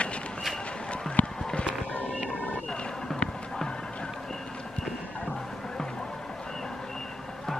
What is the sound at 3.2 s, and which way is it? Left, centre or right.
Music, centre.